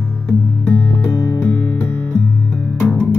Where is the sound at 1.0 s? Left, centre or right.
Left.